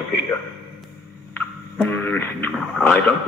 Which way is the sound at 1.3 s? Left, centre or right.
Centre.